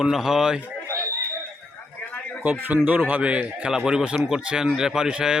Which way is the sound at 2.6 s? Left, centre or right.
Centre.